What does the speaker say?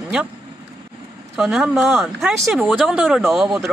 저는 한번 85 정도를 넣어보도록.